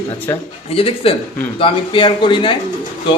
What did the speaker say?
আচ্ছা, এই যে দেখছেন, তো আমি পেয়ার করি নাই। তো।